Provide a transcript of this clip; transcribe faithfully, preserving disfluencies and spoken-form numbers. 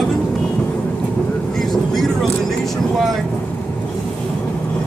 He's the leader of the nationwide.